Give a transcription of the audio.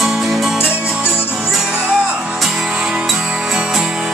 Take it to the river.